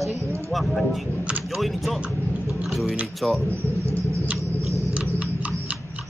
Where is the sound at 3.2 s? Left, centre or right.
Centre.